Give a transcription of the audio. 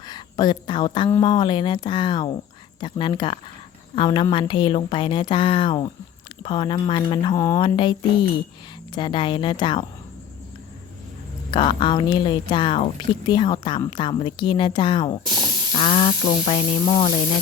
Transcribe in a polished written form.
เปิดเต๋าตั้งหม้อเลยนะเจ้า จากนั้นก็เอาน้ำมันเทลงไปนะเจ้า พอน้ำมันมันฮ้อนได้ตี้จะใดนะเจ้า ก็เอานี่เลยเจ้า พริกตี้เฮาต๋ำต๋ำตะกี้นะเจ้า ตักลงไปในหม้อเลยนะ